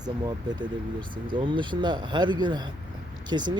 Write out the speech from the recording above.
Muhabbet edebilirsiniz. Onun dışında her gün kesinlikle.